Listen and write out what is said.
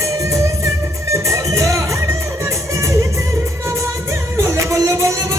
ಬಲ್ಲೆ ಬಲ್ಲೆ ಬಲ್ಲೆ.